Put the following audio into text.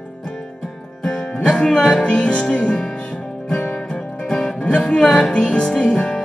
Nothing like these days. Nothing like these days.